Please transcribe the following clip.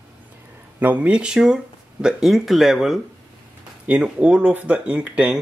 Now make sure the ink level in all of the ink tanks.